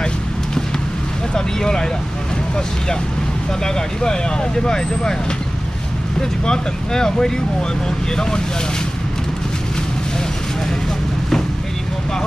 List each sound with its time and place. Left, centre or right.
1.3 s speech: centre
3.6 s speech: centre
6.4 s speech: centre